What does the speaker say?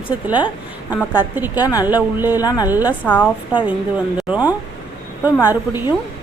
நிமிஷத்தில் நம்ம கத்திரிக்காய் நல்லா உள்ளேலாம் நல்லா சாஃப்டாக வெந்து வந்துடும். இப்போ மறுபடியும்.